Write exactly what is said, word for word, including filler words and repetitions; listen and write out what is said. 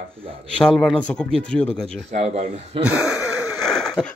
Şalvarına sokup getiriyorduk acı. Şalvarına.